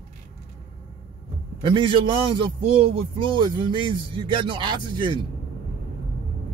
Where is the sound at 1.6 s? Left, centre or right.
Right.